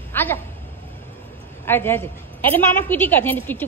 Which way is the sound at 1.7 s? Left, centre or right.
Centre.